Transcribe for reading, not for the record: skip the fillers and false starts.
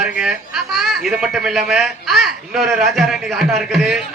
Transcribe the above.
பாருங்க. இது மட்டும் இல்லாம இன்னொரு ராஜாராணி ஆட்டம் இருக்குது.